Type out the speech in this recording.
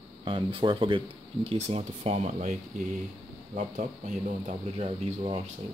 And before I forget, in case you want to format like a laptop and you don't have the drive, these will also